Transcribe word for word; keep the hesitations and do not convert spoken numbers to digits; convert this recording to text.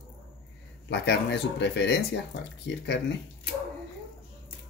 La carne de su preferencia, cualquier carne.